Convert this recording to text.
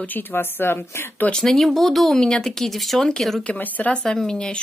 Учить вас точно не буду. У меня такие девчонки, руки мастера, сами меня еще.